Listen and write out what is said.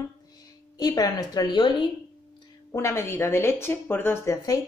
Y para nuestro alioli, una medida de leche por 2 de aceite.